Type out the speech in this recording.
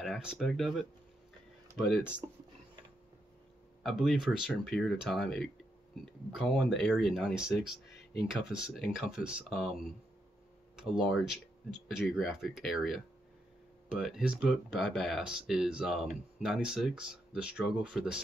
Aspect of it, but it's, I believe for a certain period of time, calling the area 96 encompass a large geographic area. But his book by Bass is 96, The Struggle for the